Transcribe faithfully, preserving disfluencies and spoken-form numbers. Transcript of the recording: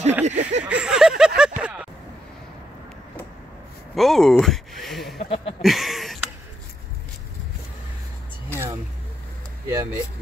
Whoa! Damn. Yeah, mate.